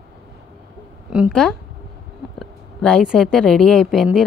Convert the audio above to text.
ఇంకా రైస్ అయితే రెడీ అయిపోయింది.